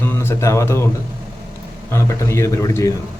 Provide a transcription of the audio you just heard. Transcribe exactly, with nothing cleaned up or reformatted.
Set ആവാത്തത് കൊണ്ട് ആണ് പെട്ടെന്ന് ഈ ഒരു പരിപാടി ചെയ്യുന്നത്.